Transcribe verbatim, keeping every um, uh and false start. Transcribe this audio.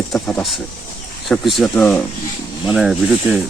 তফাৎ আছে, সব কিছু এত মানে ভিডিওতে।